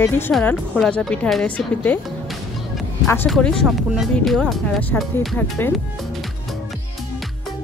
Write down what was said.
Traditional খোলাজা পিঠার রেসিপিতে। আশা করি সম্পূর্ণ ভিডিও আপনারা সাথেই থাকবেন।